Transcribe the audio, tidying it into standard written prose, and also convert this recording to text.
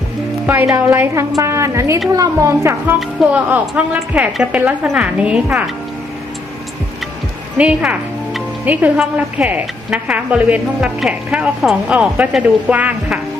ไฟดาวไลท์ทั้งบ้าน อันนี้ถ้าเรามองจากห้องครัวออกห้องรับแขกจะเป็นลักษณะนี้ค่ะ นี่ค่ะ นี่คือห้องรับแขกนะคะ บริเวณห้องรับแขก ถ้าเอาของออกก็จะดูกว้างค่ะ